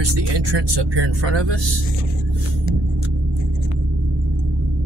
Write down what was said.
Here's the entrance up here in front of us.